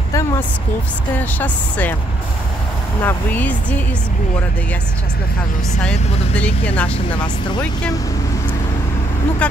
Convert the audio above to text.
Это Московское шоссе. На выезде из города я сейчас нахожусь. А это вот вдалеке наши новостройки. Ну, как